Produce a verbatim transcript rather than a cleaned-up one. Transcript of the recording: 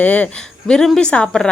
விரும்பி சாப்பிட்றாங்க.